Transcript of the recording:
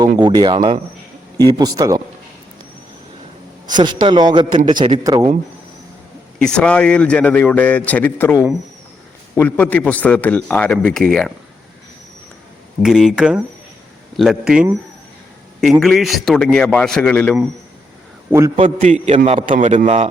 കൂടിയാണ് ഈ പുസ്തകം. സൃഷ്ടലോകത്തിന്റെ ചരിത്രവും ഇസ്രായേൽ ജനതയുടെ ചരിത്രവും ഉൽപ്പത്തി പുസ്തകത്തിൽ ആരംഭിക്കുകയാണ്. ഗ്രീക്ക്, ലത്തീൻ, ഇംഗ്ലീഷ് തുടങ്ങിയ ഭാഷകളിലും ഉൽപ്പത്തി എന്നർത്ഥം വരുന്ന